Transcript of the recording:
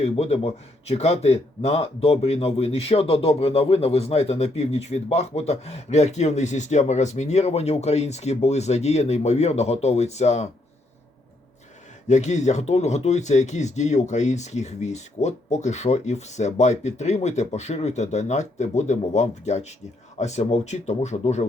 І будемо чекати на добрі новини. Ще одна добра новина, ви знаєте, на північ від Бахмута реактивні системи розмінірування українські були задіяні, ймовірно, готуються якісь дії українських військ. От поки що і все. Бай, підтримуйте, поширюйте, донатьте, будемо вам вдячні. Ася мовчить, тому що дуже.